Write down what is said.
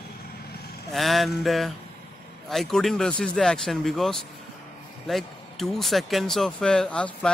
And I couldn't resist the action because like 2 seconds of ആ.